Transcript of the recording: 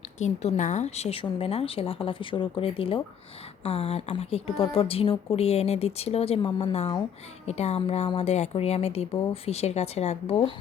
কিন্তু না, সে শুনবে না, সে লাফালাফি শুরু করে দিল। আর আমাকে একটু পরপর ঝিনুক কুড়িয়ে এনে দিচ্ছিল যে মাম্মা নাও, এটা আমরা আমাদের অ্যাকোয়ারিয়ামে দিব, ফিশের কাছে রাখবো।